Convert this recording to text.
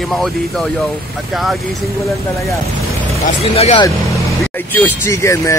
Ako dito, yo. At kakagising ko lang talaga. As in agad. I choose chicken, man.